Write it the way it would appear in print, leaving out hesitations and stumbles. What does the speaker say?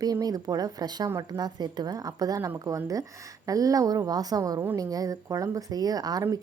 எப்பயுமே இது போல் ஃப்ரெஷ்ஷாக மட்டும்தான் சேர்த்துவேன். அப்போ தான் நமக்கு வந்து நல்ல ஒரு வாசம் வரும். நீங்கள் இது குழம்பு செய்ய ஆரம்பிக்க.